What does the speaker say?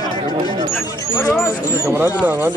Camarade.